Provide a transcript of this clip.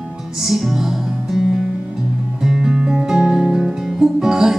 Зима.